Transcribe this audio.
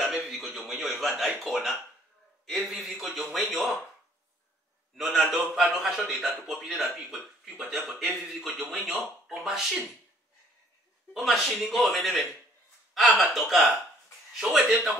Medhidhiliko lyomwenyo Evanda aikona. Edhidhiliko lyomwenyo, nonando mpano hasho nee tatu popi lela twiikwatela po, edhidhiliko lyomwenyo omashini. Omashini ngoo gene gene. Aamatoka, sho wu wete taku.